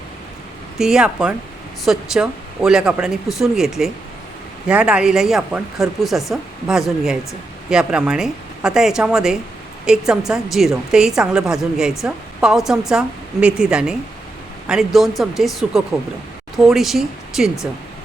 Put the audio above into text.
तीही आपण स्वच्छ ओल्या कपड्याने पुसून घेतले. ह्या डाळीलाही आपण खरपूस असं भाजून घ्यायचं याप्रमाणे. आता याच्यामध्ये 1 चमचा जिरं, तेही चांगलं भाजून घ्यायचं. पाव चमचा मेथीदाणे आणि 2 चमचे सुकं खोबरं, थोडीशी चिंच.